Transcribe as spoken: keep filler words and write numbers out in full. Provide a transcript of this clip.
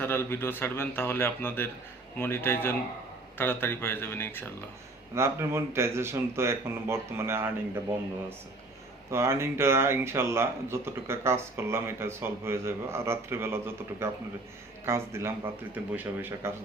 Natural video ছাড়বেন, তাহলে আপনাদের মনিটাইজেশন তাড়াতাড়ি পেয়ে যাবেন ইনশাল্লাহ। না, আপনার মনিটাইজেশন তো এখন বর্তমানে আর্নিংটা বন্ধ আছে, তো আর্নিংটা ইনশাল্লাহ যতটুকু কাজ করলাম এটা সলভ হয়ে যাবে। আর রাত্রিবেলা যতটুকু আপনার কাজ দিলাম, রাত্রিতে বসে বসে কাজ।